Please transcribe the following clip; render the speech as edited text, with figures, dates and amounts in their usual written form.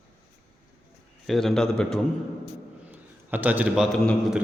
இது ரெண்டாவது bedroom. Attach bathroom தான் கொடுத்துருக்கு.